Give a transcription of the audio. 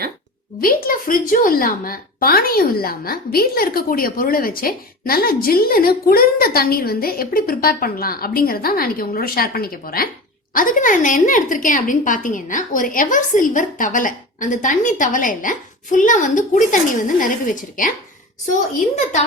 வீட்ல ஃப்ரிட்ஜும் இல்லாம பானையும் இல்லாம வீட்ல இருக்கக்கூடிய பொருளை வச்சு நல்லா ஜில்லுன்னு குளிர்ந்த தண்ணீர் வந்து எப்படி ப்ரிப்பேர் பண்ணலாம் அப்படிங்கறத நான் இன்னைக்கு உங்களோட ஷேர் பண்ணிக்க போறேன். அதுக்கு நான் என்ன எடுத்திருக்கேன் அப்படின்னு பாத்தீங்கன்னா, ஒரு எவர் சில்வர் தவளை. அந்த தண்ணி தவளையில ஃபுல்லா வந்து குடி தண்ணி வந்து நிரப்பி வச்சிருக்கேன். ஸோ இந்த